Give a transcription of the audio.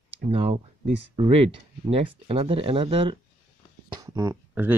Now this red, next another red.